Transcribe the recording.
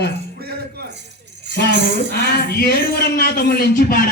బాబు ఏడుగురన్నా తమ్ముళ్ళు ఎంచి పాడ.